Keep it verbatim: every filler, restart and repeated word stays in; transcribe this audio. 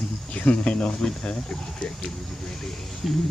Chương này nó mới thế.